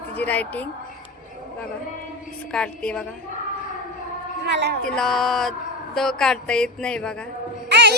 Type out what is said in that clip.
तिची रायटिंग बघा, कसं काढते बघा. मला तिला द काढता येत नाही बघा.